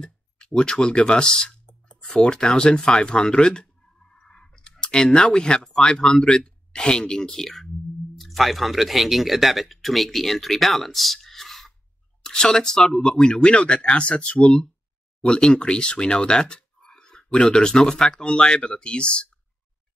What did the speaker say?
which will give us 4,500. And now we have 500 hanging here, 500 hanging a debit to make the entry balance. So let's start with what we know. We know that assets will increase. We know that. We know there is no effect on liabilities.